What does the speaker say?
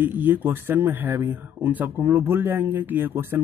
ये क्वेश्चन में है भी, उन सबको हम लोग भूल जाएंगे कि ये क्वेश्चन।